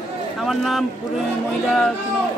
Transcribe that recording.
আমার নাম মহিলা তৃণমূল।